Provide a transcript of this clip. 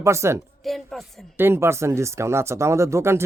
Percent? 10%। 10% discount. আচ্ছা, তো আমাদের দোকান।